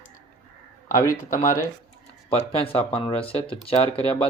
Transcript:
આવી રીતે તમારે પ્રેફરન્સ આપવાનું રહેશે. તો 4 કર્યા બાદ.